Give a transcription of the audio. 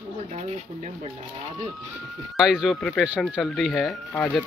Guys जो preparation चल रही है आज।